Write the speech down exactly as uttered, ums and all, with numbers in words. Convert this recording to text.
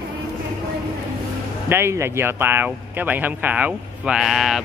Đây là giờ tàu, các bạn tham khảo và.